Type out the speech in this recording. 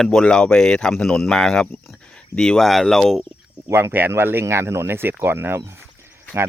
ด้านบนเราไปทำถนนมาครับ ดีว่าเราวางแผนว่าเร่งงานถนนให้เสร็จก่อนนะครับ งาน